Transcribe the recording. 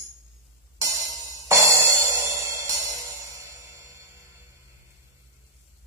(no speech)